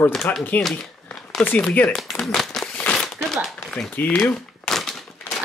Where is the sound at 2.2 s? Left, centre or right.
Centre.